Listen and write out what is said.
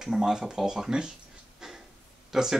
Normalverbraucher nicht. Das